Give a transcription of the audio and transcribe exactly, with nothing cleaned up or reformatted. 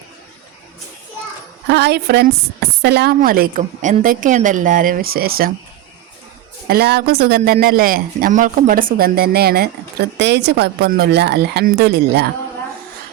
Hi friends, അസ്സലാമു അലൈക്കും. എന്തൊക്കെയുണ്ട് എല്ലാവരും വിശേഷം? എല്ലാവർക്കും സുഖം തന്നെയല്ലേ? നമ്മൾക്കും ഇവിടെ സുഖം തന്നെയാണ്, പ്രത്യേകിച്ച് കുഴപ്പമൊന്നുമില്ല, അൽഹംദുലില്ലാ.